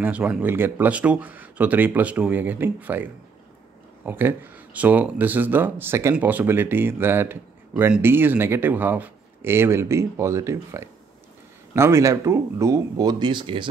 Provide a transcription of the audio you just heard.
1, we'll get plus 2. So 3 plus 2, we are getting 5. Okay, so this is the second possibility that when d is negative half, a will be positive 5. Now we'll have to do both these cases.